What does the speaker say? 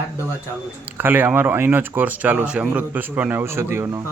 આ જ દવા ચાલુ છે. ખાલી અમારો અહીંનો જ કોર્સ ચાલુ છે, અમૃત પુષ્પ અને ઔષધિઓનો.